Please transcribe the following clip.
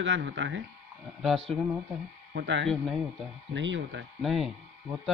गान होता है? राष्ट्रगान होता है। होता है? क्यों नहीं होता है? नहीं होता है। नहीं होता।